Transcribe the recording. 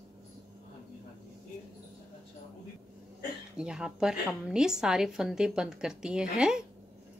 यहाँ पर हमने सारे फंदे बंद कर दिए हैं।